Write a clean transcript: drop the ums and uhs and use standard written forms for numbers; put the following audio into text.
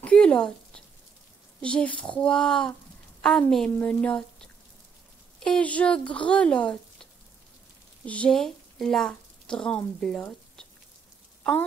Culotte. J'ai froid à mes menottes et je grelotte. J'ai la tremblote. En.